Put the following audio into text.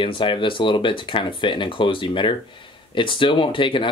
Inside of this a little bit to kind of fit an enclosed emitter. It still won't take an